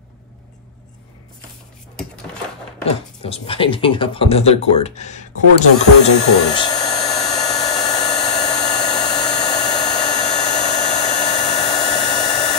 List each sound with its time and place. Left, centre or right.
3.3 s speech: centre
5.8 s hair dryer: centre